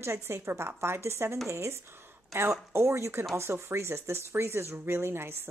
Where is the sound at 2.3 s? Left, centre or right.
Right.